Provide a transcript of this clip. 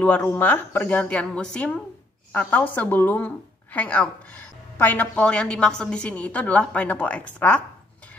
Luar rumah, pergantian musim, atau sebelum hangout. Pineapple yang dimaksud di sini itu adalah pineapple extract.